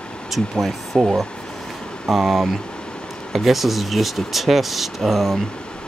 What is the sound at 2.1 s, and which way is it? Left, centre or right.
Speech, centre.